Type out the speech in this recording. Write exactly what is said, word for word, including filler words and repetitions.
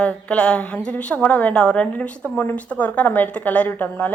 கிள அஞ்சு நிமிஷம் கூட வேண்டாம், ஒரு ரெண்டு நிமிஷத்துக்கு மூணு நிமிஷத்துக்கு ஒருக்கா நம்ம எடுத்து கிளறி விட்டோம்னாலே.